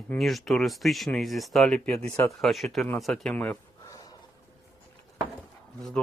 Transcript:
Ніж туристичний зі сталі 50Х14МФ. З